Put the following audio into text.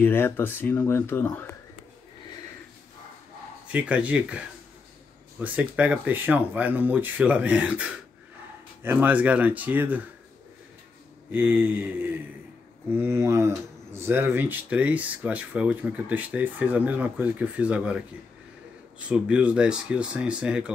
Direto assim não aguentou não. Fica a dica. Você que pega peixão, vai no multifilamento. É mais garantido. E com uma 0,23, que eu acho que foi a última que eu testei, fez a mesma coisa que eu fiz agora aqui. Subiu os 10 quilos sem reclamar.